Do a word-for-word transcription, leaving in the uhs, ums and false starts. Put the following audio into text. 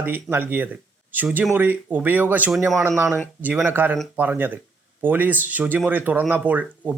നൽകിയത്. ശുചിമുറി ഉപയോഗശൂന്യമാണെന്നാണ് ജീവനക്കാരൻ പറഞ്ഞത്. പോലീസ് ശുചിമുറി തുറന്നപ്പോൾ.